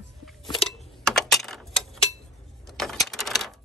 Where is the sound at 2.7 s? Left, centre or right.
Centre.